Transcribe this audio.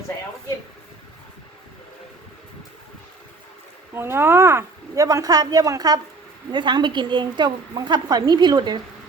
ใส่เอามากิน โอ้เนาะอย่าบังคับอย่าบังคับเดี๋ยวถังไปกินเองเจ้าบังคับข่อยมีพิรุธเด้อ